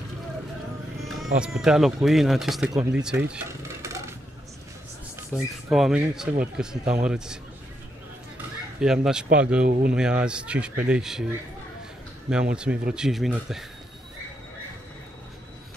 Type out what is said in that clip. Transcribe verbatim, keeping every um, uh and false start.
Ați putea locui în aceste condiții aici? Pentru că oamenii se văd că sunt amărâți. I-am dat șpagă unuia azi cincisprezece lei și mi-a mulțumit vreo cinci minute.